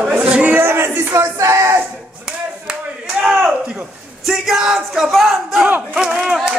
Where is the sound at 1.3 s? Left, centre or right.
Right.